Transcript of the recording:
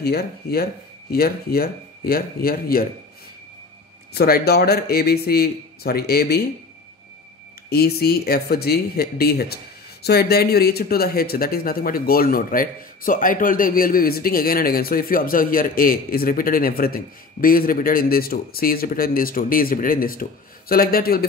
Here, here, here, here, here, here, here. So write the order A, B, C, sorry, A, B, E, C, F, G, H, D, H. So at the end you reach to the H, that is nothing but a goal node, right? So I told that we will be visiting again and again. So if you observe here, A is repeated in everything, B is repeated in these two, C is repeated in these two, D is repeated in these two. So like that you will be